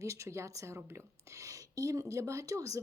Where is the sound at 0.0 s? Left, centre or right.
Right.